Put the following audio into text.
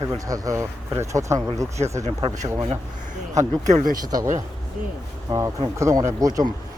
을 사서 그래 좋다는 걸 느끼셔서 지금 밟으시구만요. 네. 한 6개월 되셨다고요? 네. 아, 그럼 그동안에 뭐 좀